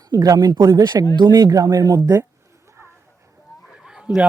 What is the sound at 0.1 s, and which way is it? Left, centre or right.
Speech, right.